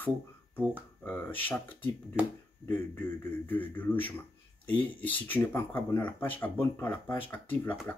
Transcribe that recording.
Faut pour chaque type de logement. Et si tu n'es pas encore abonné à la page, abonne-toi à la page, active la